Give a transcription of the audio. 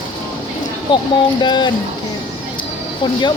6 โมงเดินโอเค คนเยอะ